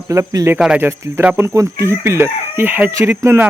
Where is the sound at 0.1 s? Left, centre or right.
Right.